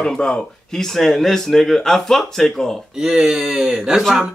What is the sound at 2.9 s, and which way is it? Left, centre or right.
Speech, centre.